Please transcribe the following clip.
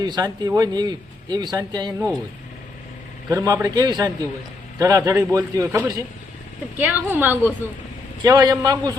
શાંતિ હોય ને એવી શાંતિ અહીંયા ન હોય. ઘરમાં આપણે કેવી શાંતિ હોય, ધડાધડી બોલતી હોય, ખબર છે? તો કેવા હું માંગુ છું? કહેવા એમ માંગુ છું.